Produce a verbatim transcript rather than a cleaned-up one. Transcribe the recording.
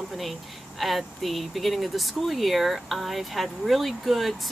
Company at the beginning of the school year, I've had really good